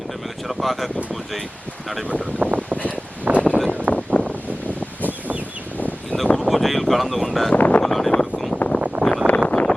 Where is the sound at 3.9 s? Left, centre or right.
Left.